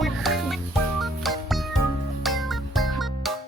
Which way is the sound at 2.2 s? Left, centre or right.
Centre.